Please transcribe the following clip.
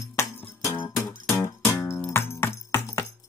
(no speech)